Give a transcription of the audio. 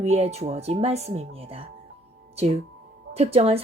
위해 주어진 말씀입니다. 즉, 특정한